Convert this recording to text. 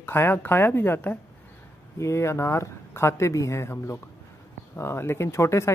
खाया भी जाता है, ये अनार खाते भी हैं हम लोग, लेकिन छोटे साइज।